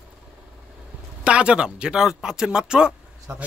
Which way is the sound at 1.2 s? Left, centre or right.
Centre.